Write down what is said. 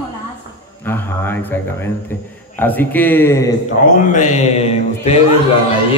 Ajá, exactamente. Así que tomen ustedes la.